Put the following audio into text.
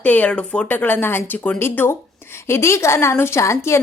ಎರಡು ಫೋಟೋಗಳನ್ನು ಹಂಚಿಕೊಂಡಿದ್ದು, ಇದೀಗ ನಾನು ಶಾಂತಿಯ.